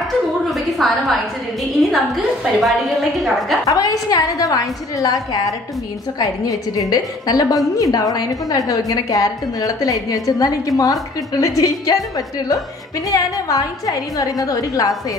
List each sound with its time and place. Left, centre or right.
0.5 s a woman's voice: centre
3.6 s a woman's voice: left